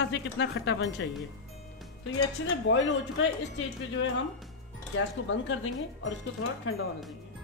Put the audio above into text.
से कितना खट्टापन चाहिए। तो ये अच्छे से बॉईल हो चुका है। इस स्टेज पे जो है हम गैस को बंद कर देंगे और इसको थोड़ा ठंडा होने देंगे।